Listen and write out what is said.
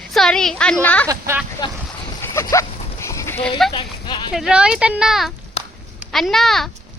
Sorry Anna, Rohit Anna, Anna.